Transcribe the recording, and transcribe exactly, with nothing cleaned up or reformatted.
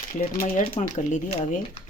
પ્લેટમાં એડ પણ કરી લીધી. હવે.